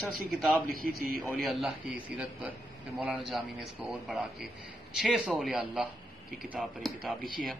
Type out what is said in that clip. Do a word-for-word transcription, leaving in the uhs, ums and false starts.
की किताब लिखी थी औलिया अल्लाह की सीरत पर, फिर मौलाना जामी ने इसको और बढ़ा के छः सौ औलिया अल्लाह की किताब पर ये किताब लिखी है।